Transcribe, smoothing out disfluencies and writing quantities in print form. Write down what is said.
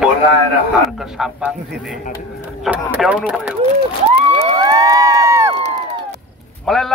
बोलाएर हर्क साम्पाङजीले जुन प्याउनु भयो, मलाई।